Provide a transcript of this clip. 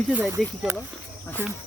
নিচে যাই দেখি, চলো। আসেন।